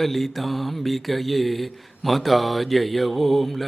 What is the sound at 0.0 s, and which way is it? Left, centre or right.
Speech, centre.